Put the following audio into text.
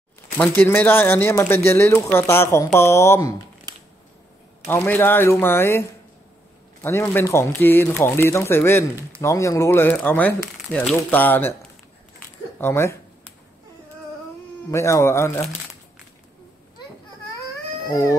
มันกินไม่ได้ อันนี้มันเป็นเยลลี่ลูกตาของปลอม เอาไม่ได้รู้ไหม อันนี้มันเป็นของจีนของดีต้องเซเว่น น้องยังรู้เลย เอาไหม เนี่ยลูกตาเนี่ย เอาไหม ไม่เอาเหรอเอานะ โอ้